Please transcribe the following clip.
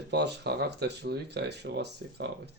Типаж, характер чоловіка, якщо вас цікавить.